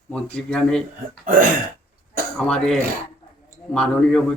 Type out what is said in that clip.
মন্ত্রীগ্রামে আমাদের মাননীয়।